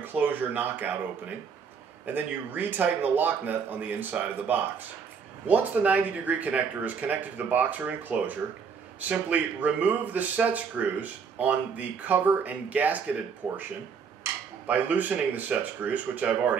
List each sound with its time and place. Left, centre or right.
0.0 s speech: right
2.0 s speech: right
5.5 s speech: right
13.4 s speech: centre
14.7 s speech: right